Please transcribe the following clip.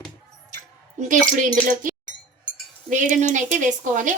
ఇంకా ఇప్పుడు ఇందులోకి వేడి నూనె అయితే వేసుకోవాలి.